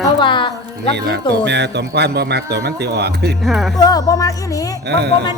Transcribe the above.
เพราะว่าลัทธิ นี่ล่ะ โต ตัวแม่สมพรบ่มักตัวมันสิออก ค่ะ เออบ่มักอีหลี เออ บ่แม่น